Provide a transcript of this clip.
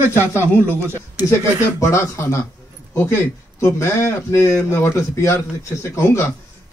चाहता हूं लोगों से, जिसे कहते हैं बड़ा खाना। ओके, तो मैं अपने वाटर PR से कहूंगा।